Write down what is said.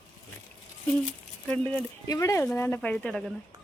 കണ്ട് കണ്ട് ഇവിടെ ഉണ്ട് വേണ്ട പഴുത്ത് കിടക്കുന്നത്.